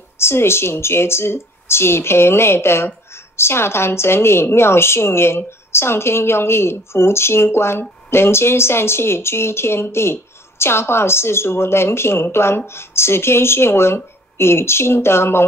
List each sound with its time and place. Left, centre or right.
0.2 s speech: left